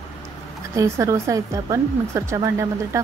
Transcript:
आता हे सर्व साहित्य आपण मिक्सरच्या भांड्यामध्ये टाकू.